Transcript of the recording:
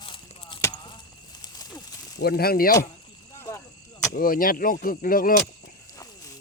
วนทางเดียว เออ ยัดลงกึกเลิกๆ